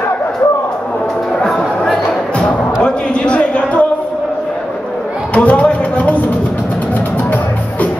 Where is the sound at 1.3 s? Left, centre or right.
Centre.